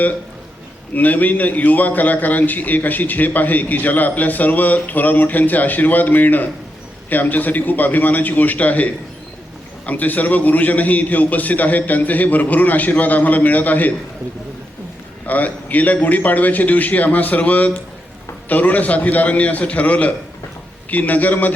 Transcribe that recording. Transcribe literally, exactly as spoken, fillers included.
नवीन युवा कलाकारांची एक अशी झेप आहे की ज्याला आपल्या सर्व थोरामोठ्यांचे आशीर्वाद मिळणं हे आमच्यासाठी खूप अभिमानाची गोष्ट आहे. आमचे सर्व गुरुजनही इथे उपस्थित आहेत, त्यांचेही भरभरून आशीर्वाद आम्हाला मिळत आहेत. अ, गेल्या गुढीपाडव्याच्या दिवशी आम्हा सर्व तरुण साथीदारांनी असं ठरवलं की नगरमध्ये.